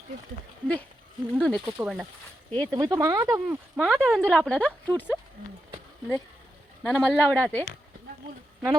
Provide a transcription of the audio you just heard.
ಇಂದೆ ಉಂದುಂದೆ ಕೊಕ್ಕೊ ಬಣ್ಣ ಏತ್ ಮುಲ್ಪ ಮಾತ ಮಾತ ಒಂದು ಲಾಪುನದ ಫ್ರೂಟ್ಸ್. ಇಂದೆ ನನ್ನ ಮಲ್ಲ ಅವಡಾತೆ. ನನ್ನ.